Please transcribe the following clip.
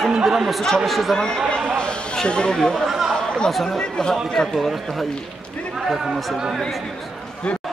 Takımın dinamosu çalıştığı zaman bir şeyler oluyor. Bundan sonra daha dikkatli olarak daha iyi performans sergilemeyi düşünüyoruz.